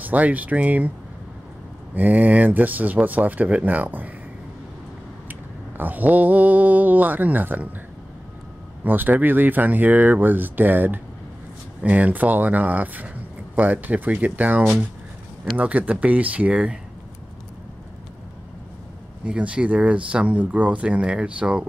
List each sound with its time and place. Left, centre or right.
0.0 s speech: right
2.0 s speech: right
5.3 s a sound: right
8.8 s speech: right
19.2 s speech: centre